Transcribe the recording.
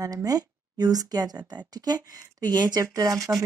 में यूज़ किया जाता है, ठीक है। तो ये चैप्टर आपका।